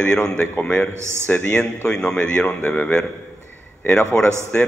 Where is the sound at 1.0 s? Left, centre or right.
Right.